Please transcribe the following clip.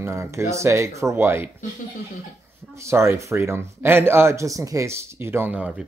Goose egg for white. Sorry, Freedom. And just in case you don't know, everybody.